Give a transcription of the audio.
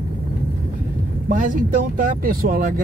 Mas então tá, pessoal,